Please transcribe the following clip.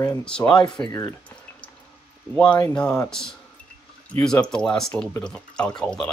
In, so I figured, why not use up the last little bit of alcohol that